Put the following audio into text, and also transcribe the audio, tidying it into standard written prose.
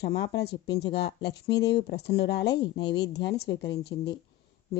క్షమాపణ చెప్పించగా లక్ష్మీదేవి ప్రసన్నురాలై నైవేద్యాన్ని స్వీకరించింది.